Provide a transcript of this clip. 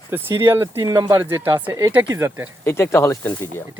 তো সিরিয়ালের 3 নম্বর যেটা আছে, এটা কি জাতের? এটা একটা হলস্টেইন ফ্রিজিয়ান।